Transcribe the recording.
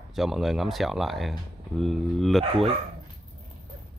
Cho mọi người ngắm sẹo lại lượt cuối.